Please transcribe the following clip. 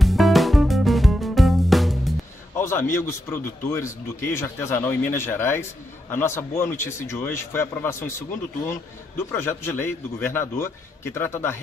Aos amigos produtores do queijo artesanal em Minas Gerais, a nossa boa notícia de hoje foi a aprovação em segundo turno do projeto de lei do governador que trata da